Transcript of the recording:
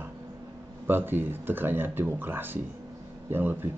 bagi tegaknya demokrasi yang lebih.